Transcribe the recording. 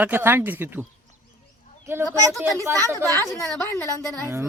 काय सांगतेस की तू? किलो किलो तेल पालथं करून. भांडणं लावून देणार.